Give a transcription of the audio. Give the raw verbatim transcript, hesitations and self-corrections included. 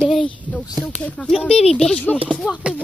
They'll still take my phone. Not baby, bitch. You're crap.